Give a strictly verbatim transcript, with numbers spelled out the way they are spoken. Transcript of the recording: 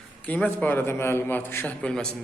Qiymət barədə məlumat şərh bölməsində.